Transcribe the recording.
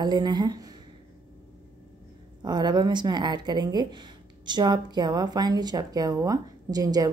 लेना है। और अब हम इसमें ऐड करेंगे चॉप किया हुआ, फाइनली चॉप किया हुआ जिंजर।